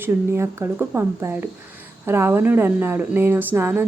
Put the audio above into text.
అక్కడకు పంపాడు. రావణుడు అన్నాడు, నేను స్నానం.